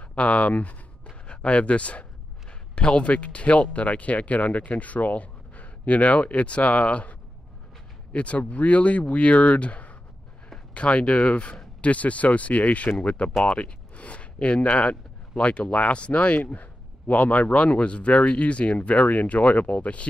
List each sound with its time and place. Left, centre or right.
0.0 s speech: left